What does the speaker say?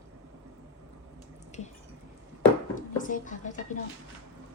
โอเค นี่ใส่ผักแล้วจ้ะพี่น้อง